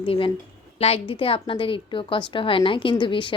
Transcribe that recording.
দিবেন। লাইক দিতে আপনাদের একটু কষ্ট হয় না, কিন্তু বিশ্বাস।